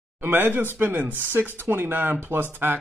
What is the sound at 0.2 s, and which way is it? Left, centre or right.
A man's voice, right.